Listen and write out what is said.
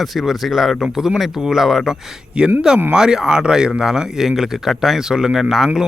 சீர்வரிசைகளாகட்டும், புதுமனை புகுவிழாவாகட்டும், எந்த மாதிரி ஆர்டராக இருந்தாலும் எங்களுக்கு கட்டாயம் சொல்லுங்கள். நாங்களும்.